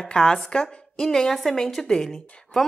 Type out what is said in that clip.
A casca e nem a semente dele. Vamos